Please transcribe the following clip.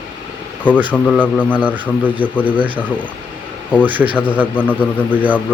খুবই সুন্দর লাগলো মেলার সৌন্দর্য পরিবেশ। আর অবশ্যই সাথে থাকবেন, নতুন নতুন ভিডিও আপলোড।